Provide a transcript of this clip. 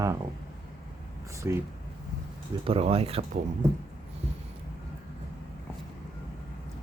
9 10 เรียบร้อยครับผม